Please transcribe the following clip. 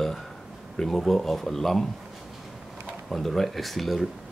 Removal of a lump on the right axillary.